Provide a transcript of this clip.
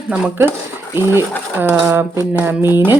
നമുക്ക് ഈ പിന്നെ മീൻ.